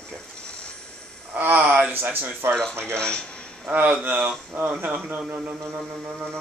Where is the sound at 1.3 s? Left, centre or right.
Right.